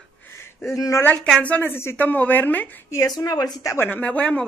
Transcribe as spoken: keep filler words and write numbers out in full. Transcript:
No la alcanzo, necesito moverme y es una bolsita, bueno, me voy a mover.